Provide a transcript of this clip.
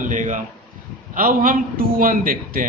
लेगा। अब हम 2 1 देखते हैं।